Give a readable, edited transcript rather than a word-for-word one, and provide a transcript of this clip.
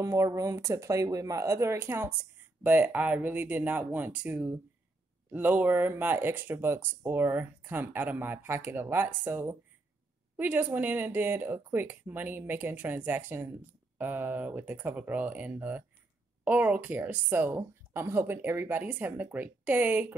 More room to play with my other accounts, but I really did not want to lower my extra bucks or come out of my pocket a lot. So we just went in and did a quick money making transaction with the CoverGirl and the OralCare. So I'm hoping everybody's having a great day.